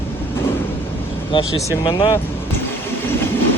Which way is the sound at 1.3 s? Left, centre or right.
Centre.